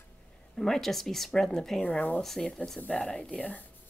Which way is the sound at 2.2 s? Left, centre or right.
Centre.